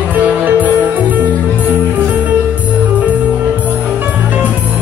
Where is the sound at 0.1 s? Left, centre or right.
Right.